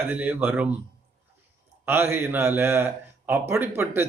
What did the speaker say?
அதிலே வரும். ஆகையினால அப்படிப்பட்ட